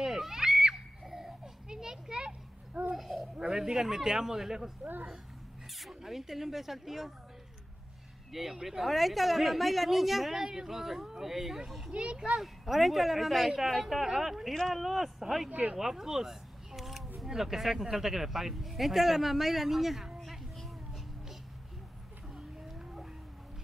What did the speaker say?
A ver, díganme te amo de lejos. Aviéntenle un beso al tío. Ahora entra la mamá y la niña. Ahora entra la mamá. Ahí está, ahí está. Ah, míralos. Ay, qué guapos. Lo que sea con calta que me paguen. Entra la mamá y la niña.